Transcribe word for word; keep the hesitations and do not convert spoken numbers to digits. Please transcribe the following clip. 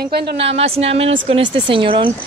Me encuentro nada más y nada menos con este señorón.